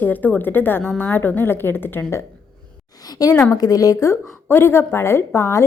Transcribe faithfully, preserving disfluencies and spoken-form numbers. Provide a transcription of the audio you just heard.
ചേർത്ത് കൊടുത്തിട്ട് നന്നായിട്ടൊന്ന് ഇളക്കിയെടുത്തിട്ടുണ്ട്. ഇനി നമുക്കിതിലേക്ക് ഒരു കപ്പ് അളവിൽ പാൽ.